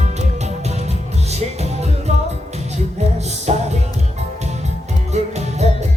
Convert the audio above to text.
시들어진 햇살이.